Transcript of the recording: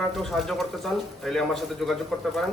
কেউ সাহায্য করতে চান তাহলে আমার সাথে যোগাযোগ করতে পারেন।